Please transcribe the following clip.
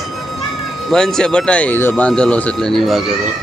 બંધ છે બટાઈ, જો બાંધેલો છે એટલે નહીં વાગે તો.